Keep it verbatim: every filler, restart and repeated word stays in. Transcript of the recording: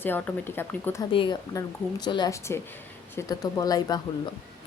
Automatic আপনি কোথা দিয়ে আপনার ঘুম চলে আসছে সেটা তো বলাই বাহুল্য।